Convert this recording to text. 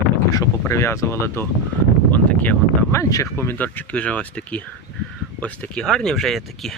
Поки що поприв'язували до вон таких вон там менших помідорчиків, вже ось такі гарні, вже є такі.